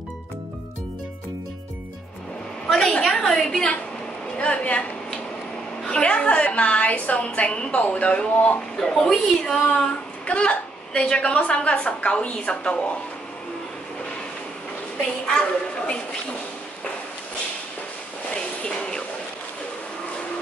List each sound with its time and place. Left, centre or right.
2.7 s a woman's voice: centre
4.4 s a woman's voice: left
5.9 s a woman's voice: left
8.7 s a woman's voice: centre
10.2 s a woman's voice: left
18.3 s a sound: centre